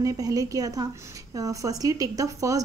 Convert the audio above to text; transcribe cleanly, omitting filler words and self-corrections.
हमने पहले किया था। Firstly take the first.